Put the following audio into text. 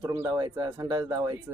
Bathroom दावायचा, संडास दावायचं.